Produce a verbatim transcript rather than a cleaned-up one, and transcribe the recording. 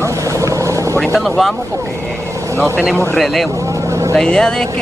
Ahorita nos vamos porque no tenemos relevo. La idea es que